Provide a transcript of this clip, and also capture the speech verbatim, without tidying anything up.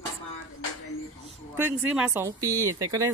เพิ่งซื้อมาสองปี แต่ก็ได้